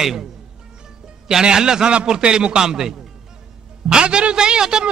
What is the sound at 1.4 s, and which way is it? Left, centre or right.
A man's voice, right.